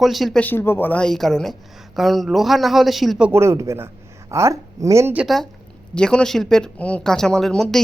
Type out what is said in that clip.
শিল্পের শিল্প বলা হয় এই কারণে, কারণ লোহা না হলে শিল্প গড়ে উঠবে না। আর মেন যেটা, যে কোনো শিল্পের কাঁচামালের মধ্যেই।